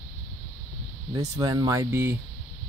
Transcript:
This van might be.